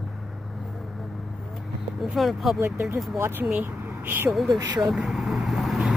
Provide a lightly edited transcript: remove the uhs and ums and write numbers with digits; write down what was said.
In front of public, they're just watching me shoulder shrug.